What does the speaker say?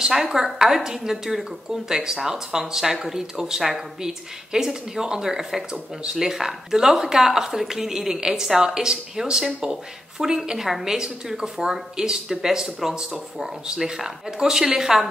Suiker uit die natuurlijke context haalt, van suikerriet of suikerbiet, heeft het een heel ander effect op ons lichaam. De logica achter de clean eating eetstijl is heel simpel. Voeding in haar meest natuurlijke vorm is de beste brandstof voor ons lichaam. Het kost je lichaam